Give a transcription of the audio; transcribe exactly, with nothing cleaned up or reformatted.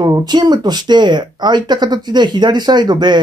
チームとして、ああいった形で左サイドで